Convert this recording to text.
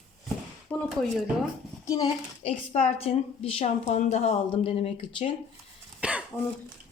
Bunu koyuyorum. Yine Expert'in bir şampuanı daha aldım denemek için. Onu.